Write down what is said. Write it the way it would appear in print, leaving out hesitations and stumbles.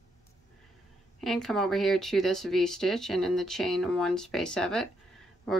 And come over here to this V-stitch, and in the chain 1 space of it, we're